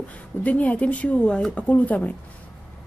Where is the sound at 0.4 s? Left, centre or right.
Left.